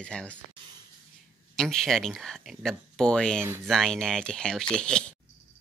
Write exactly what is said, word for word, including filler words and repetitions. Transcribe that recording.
House. I'm shutting the boy and Zion out of the house.